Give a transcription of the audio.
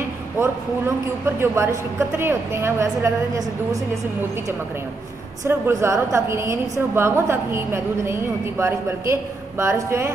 और फूलों के ऊपर जो बारिश के कतरे होते हैं वो ऐसे लग रहे हैं जैसे दूर से जैसे मोती चमक रहे हों। सिर्फ गुलजारों तक ही नहीं, यानी सिर्फ बागों तक ही महदूद नहीं होती बारिश, बल्कि बारिश जो है।